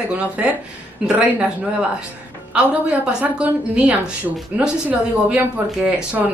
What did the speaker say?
De conocer reinas nuevas. Ahora voy a pasar con Nianshub. No sé si lo digo bien porque son